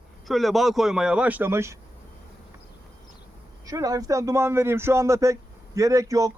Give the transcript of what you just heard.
Şöyle bal koymaya başlamış. Şöyle hafiften duman vereyim. Şu anda pek gerek yok.